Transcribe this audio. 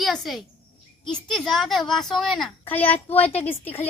আছে। কিস্তি জ্বালাতে বাসঙে না, খালি আজ পোয়াইতে কিস্তি খালি।